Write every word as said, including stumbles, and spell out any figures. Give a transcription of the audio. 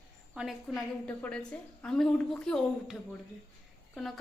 অনেকক্ষণ আগে উঠে পড়েছে। আমি উঠবো কি ও উঠে পড়বে, কোনো।